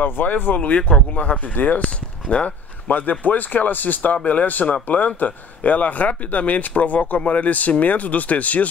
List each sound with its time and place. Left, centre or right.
0.0 s speech: left
0.6 s speech: left
1.1 s speech: left